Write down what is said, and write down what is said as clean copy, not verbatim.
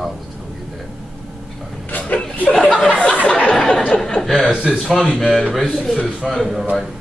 To go get that. Yeah, it's funny, man. The relationship shit is funny, you know, like.